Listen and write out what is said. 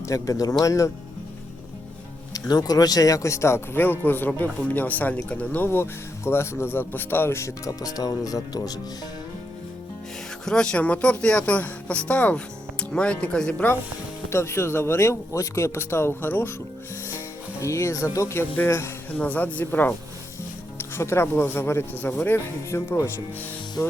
Якби нормально. Ну, коротше, якось так. Вилку зробив, поміняв сальника на нову, колесо назад поставив, щитка поставив назад теж. Коротше, мотор то я то поставив, маятника зібрав, тут все заварив, оську я поставив хорошу. І задок якби назад зібрав. Що треба було заварити, заварив і всім прочим. Ну,